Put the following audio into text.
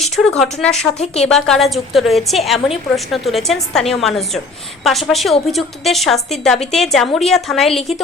নিষ্ঠুর ঘটনার সাথে কে বা কারা যুক্ত রয়েছে এমনই প্রশ্ন তুলেছেন স্থানীয় মানুষজন। পাশাপাশি অভিযুক্তদের শাস্তির দাবিতে জামুরিয়া থানায় লিখিত